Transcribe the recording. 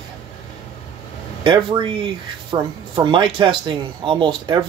From my testing, almost every